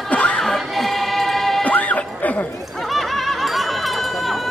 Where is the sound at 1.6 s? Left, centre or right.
Left.